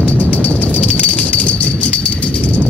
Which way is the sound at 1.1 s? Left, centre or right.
Left.